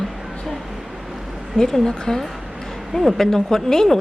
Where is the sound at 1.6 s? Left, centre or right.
Centre.